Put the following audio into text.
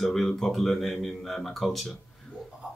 A really popular name in my culture.